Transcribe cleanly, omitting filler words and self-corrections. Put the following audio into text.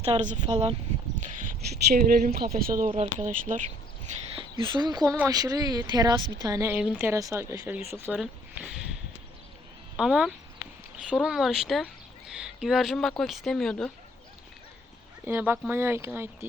Tarzı falan. Şu çevirelim kafese doğru arkadaşlar. Yusuf'un konumu aşırı iyi. Teras bir tane. Evin terası arkadaşlar Yusuf'ların. Ama sorun var işte. Güvercin bakmak istemiyordu. Bakmaya ikna etti.